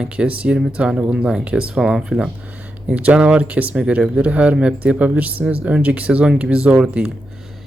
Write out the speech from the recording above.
Kes, 20 tane bundan kes falan filan. Canavar kesme görevleri her map'te yapabilirsiniz. Önceki sezon gibi zor değil.